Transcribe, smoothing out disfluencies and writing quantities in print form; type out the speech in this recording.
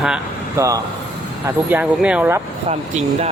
ฮะก็ ทุกอย่างทุกแนวรับความจริงได้